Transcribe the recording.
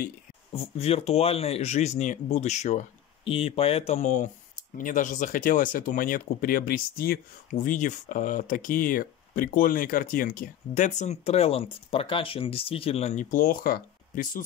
В виртуальной жизни будущего. И поэтому мне даже захотелось эту монетку приобрести, увидев такие прикольные картинки. Decentraland прокачан действительно неплохо. Присутствует.